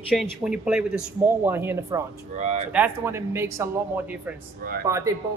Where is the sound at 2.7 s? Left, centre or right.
Centre.